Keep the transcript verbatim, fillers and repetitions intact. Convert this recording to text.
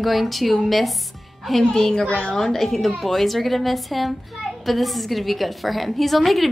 Going to miss him being around. I think the boys are gonna miss him, but this is gonna be good for him. He's only gonna